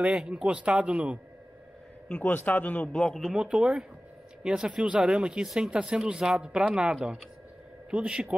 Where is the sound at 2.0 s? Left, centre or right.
Left.